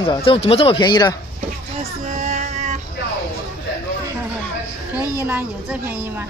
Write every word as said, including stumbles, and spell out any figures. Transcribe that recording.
这怎么这么便宜呢？这是便宜呢，有这便宜吗？